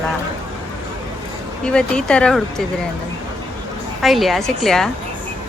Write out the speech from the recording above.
ಇವತ್ತು ಈ ಥರ ಹುಡುಕ್ತಿದ್ರಿ ಅಂದ್ರೆ ಐಲಿಯಾ ಸಿಕ್ಲಿಯಾ?